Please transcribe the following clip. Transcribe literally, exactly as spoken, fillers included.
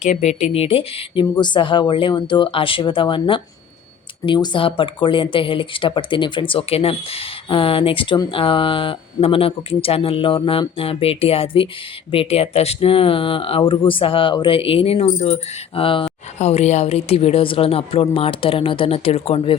ಭೇಟಿ ನೀಡಿ ನಿಮಗೂ ಸಹ ಒಳ್ಳೆಯ ಒಂದು ಆಶೀರ್ವಾದವನ್ನು ನೀವು ಸಹ ಪಡ್ಕೊಳ್ಳಿ ಅಂತ ಹೇಳಲಿಕ್ಕೆ ಇಷ್ಟಪಡ್ತೀನಿ ಫ್ರೆಂಡ್ಸ್, ಓಕೆನಾ? ನೆಕ್ಸ್ಟು ನಮನ ಕುಕ್ಕಿಂಗ್ ಚಾನಲ್ನವ್ರನ್ನ ಭೇಟಿ ಆದ್ವಿ. ಭೇಟಿ ಆದ ತಕ್ಷಣ ಅವ್ರಿಗೂ ಸಹ ಅವರ ಏನೇನೊಂದು ಅವ್ರು ಯಾವ ರೀತಿ ವೀಡಿಯೋಸ್ಗಳನ್ನ ಅಪ್ಲೋಡ್ ಮಾಡ್ತಾರೆ ಅನ್ನೋದನ್ನು ತಿಳ್ಕೊಂಡ್ವಿ.